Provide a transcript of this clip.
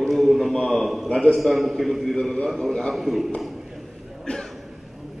ಅವರು ನಮ್ಮ ರಾಜಸ್ಥಾನ ಮುಖ್ಯಮಂತ್ರಿ ಇದಾರಲ್ಲ, ಅವ್ರಿಗೆ ಆಪ್ತರು.